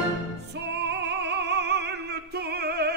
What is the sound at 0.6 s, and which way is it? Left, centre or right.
Music, right.